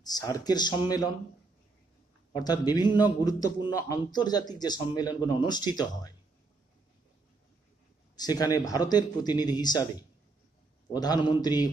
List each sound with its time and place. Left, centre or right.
0.0 s a man's voice: centre
2.3 s a man's voice: centre
8.2 s a man's voice: centre
10.9 s a man's voice: centre